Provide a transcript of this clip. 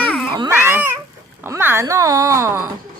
엄마 안 워.